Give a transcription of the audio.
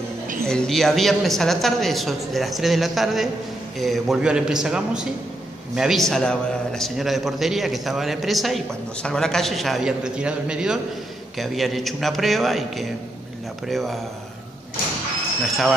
El día viernes a la tarde, eso de las 3 de la tarde, volvió a la empresa Camuzzi, me avisa la señora de portería que estaba en la empresa y cuando salgo a la calle ya habían retirado el medidor, que habían hecho una prueba y que la prueba no estaba.